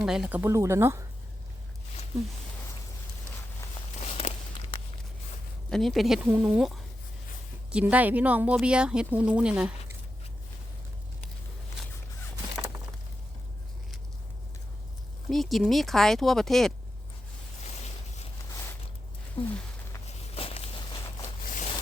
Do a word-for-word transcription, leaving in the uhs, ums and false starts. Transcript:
ไดล่ะก็บ่รู้แล้วเนาะ อืม อันนี้เป็นเห็ดหูหนู กินได้พี่น้องบ่เบี้ยเห็ดหูหนูเนี่ยนะ มีกินมีขายทั่วประเทศ อืม